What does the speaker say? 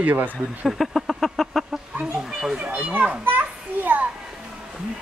Hier was wünsche. So ein tolles Einhorn. Das hier.